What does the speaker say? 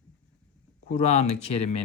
Kur'an-ı Kerim'in.